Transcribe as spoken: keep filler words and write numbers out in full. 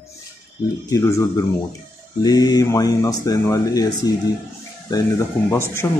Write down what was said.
كيلو جول per mole. ليه minus؟ لأنه قال لي إيه يا سيدي؟ لأن ده combustion.